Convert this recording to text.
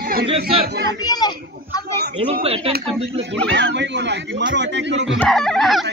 Durgesh sir, bowler को attend करने के लिए बोलो। वही बोला कि मारो, अटैक करो।